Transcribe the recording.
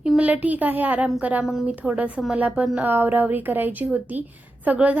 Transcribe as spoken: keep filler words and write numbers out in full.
मी म्हणलं ठीक आहे, आराम करा. मग मी थोडंसं मला पण आवरावरी करायची होती सगळं.